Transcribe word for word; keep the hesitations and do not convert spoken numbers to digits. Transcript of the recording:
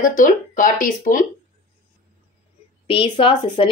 மிளகுத்தூள் கால் டீஸ்பூன், பீஸா.